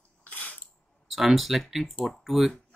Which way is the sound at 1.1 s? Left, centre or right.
Centre.